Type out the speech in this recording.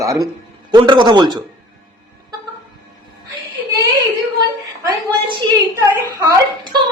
কোনটার কথা বলছো? এই যখন আমি বলছি এইটা, হারটা।